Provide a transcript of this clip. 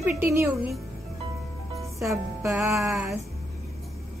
पिट्टी नहीं होगी। शाबाश।